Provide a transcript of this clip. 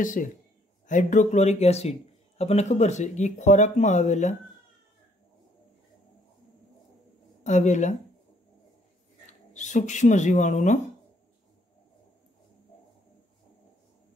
છે hydrochloric acid, આપણને ખબર છે કે ખોરાકમાં આવેલા સૂક્ષ્મ જીવાણુનો